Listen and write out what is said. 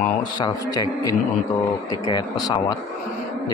Mau self check in untuk tiket pesawat.